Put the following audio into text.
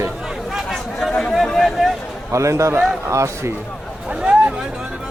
Hollander 80।